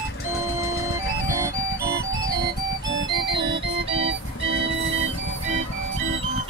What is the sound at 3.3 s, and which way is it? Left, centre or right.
Music, centre.